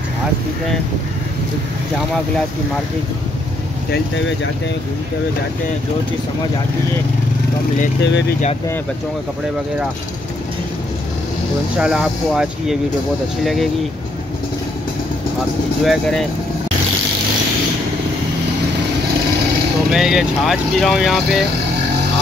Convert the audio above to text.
छाछ पीते हैं, जामा ग्लास की मार्केट टहलते हुए जाते हैं, घूमते हुए जाते हैं, जो चीज़ समझ आती है तो हम लेते हुए भी जाते हैं, बच्चों के कपड़े वगैरह। तो इंशाल्लाह आपको आज की ये वीडियो बहुत अच्छी लगेगी, आप इंजॉय करें। तो मैं ये छाछ पी रहा हूँ यहाँ पे।